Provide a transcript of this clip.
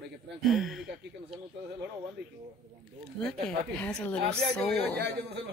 Look, it has a little soul.